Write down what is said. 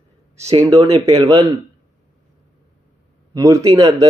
સેન્ડોને પહેલવાન મૂર્તિના.